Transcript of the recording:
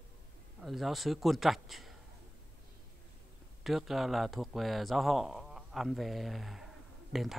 Giáo xứ Cồn Trạch trước là thuộc về giáo họ ăn về đền.